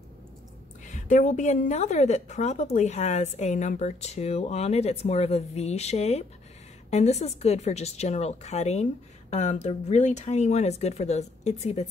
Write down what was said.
There will be another that probably has a number 2 on it. It's more of a V shape, and this is good for just general cutting. The really tiny one is good for those itsy bitsy.